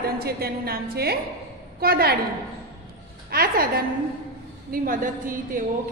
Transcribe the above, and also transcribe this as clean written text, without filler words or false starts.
છે તેનું નામ છે કોદાળી. આ સાધનની મદદથી તેઓ.